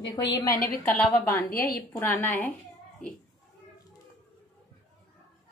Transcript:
देखो ये मैंने भी कलावा बांध दिया, ये पुराना है।